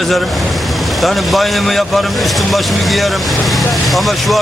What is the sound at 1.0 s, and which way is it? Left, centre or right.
Speech, centre.